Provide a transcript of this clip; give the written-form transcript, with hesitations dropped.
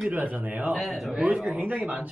하잖아요. 네. 보여줄 게 굉장히 많죠.